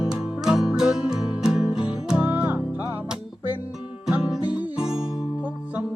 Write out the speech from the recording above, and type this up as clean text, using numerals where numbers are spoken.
รบเลิน ที่ว่าถ้ามันเป็นพันนี้ เพราะสำ